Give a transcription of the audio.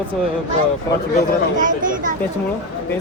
क्रॉसची गरज राहते, त्याच्यामुळं. ते.